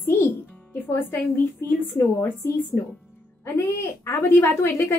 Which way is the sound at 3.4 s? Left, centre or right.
Left.